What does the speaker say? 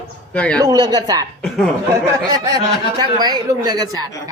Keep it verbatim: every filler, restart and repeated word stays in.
ช่างหยัง รุ่งเรืองกษัตริย์ ช่างไว้รุ่งเรืองกษัตริย์